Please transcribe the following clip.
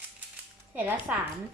เสร็จแล้วสาม